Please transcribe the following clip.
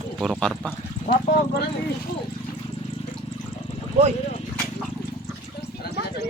Puro karpa. Boy!